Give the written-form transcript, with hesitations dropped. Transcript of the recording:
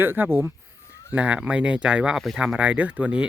อะครับผม นะฮะไม่แน่ใจว่าเอาไปทำอะไรเด้อตัวนี้